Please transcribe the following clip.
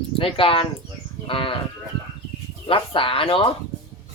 ในการ รักษาเนาะ